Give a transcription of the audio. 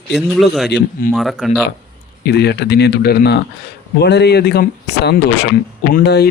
എന്നുള്ള കാര്യം മറക്കണ്ട. ഇത് കേട്ടതിനെ തുടർന്ന് വളരെയധികം സന്തോഷം ഉണ്ടായി.